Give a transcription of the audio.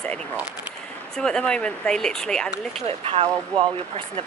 Anymore. So at the moment they literally add a little bit of power while you're pressing the